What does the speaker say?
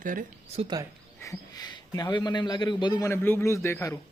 ત્યારે સુતાય ને હવે મને એમ લાગે કે બધું મને બ્લુ બ્લુ જ દેખારું.